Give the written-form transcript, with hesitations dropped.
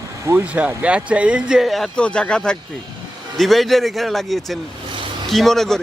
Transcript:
পুঁই শাক। আচ্ছা, এই যে এত জায়গা থাকতে ডিভাইডার এখানে লাগিয়েছেন কি মনে করে?